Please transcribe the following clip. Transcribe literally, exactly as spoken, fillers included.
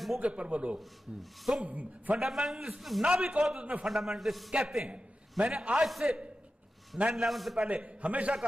मुंह के ऊपर वो लोग। तुम फंडामेंटलिस्ट ना भी कहो तो तुम्हें फंडामेंटलिस्ट कहते हैं। मैंने आज से नाइन इलेवन से पहले हमेशा कहा।